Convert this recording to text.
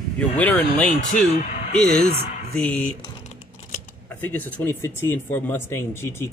Your winner in lane 2 is the, I think it's a 2015 Ford Mustang GT.